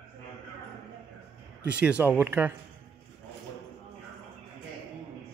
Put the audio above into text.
Do you see this all wood car?